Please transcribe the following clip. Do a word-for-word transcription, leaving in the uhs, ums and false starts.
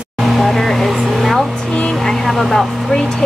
Butter is melting. I have about three